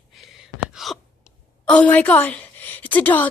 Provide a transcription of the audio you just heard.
Oh my god, it's a dog.